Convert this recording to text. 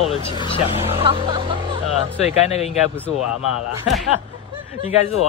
的景象。所以该那个应该不是我阿嬷啦，应该是我。